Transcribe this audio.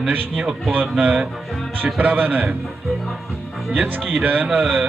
Dnešní odpoledne připravené. Dětský den.